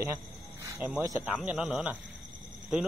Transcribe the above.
Ha. Em mới xịt ẩm cho nó nữa nè. Tưới nước.